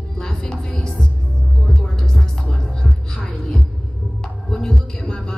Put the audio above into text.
Laughing face or a depressed one, hiding it. When you look at my body.